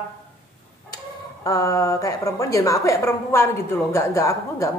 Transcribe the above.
Kayak perempuan, jadi aku kayak perempuan gitu loh. Nggak, aku pun nggak.